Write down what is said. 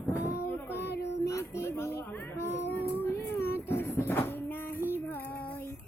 হও করমেতে বীর, হও উন্নত শির, নাহি ভয়।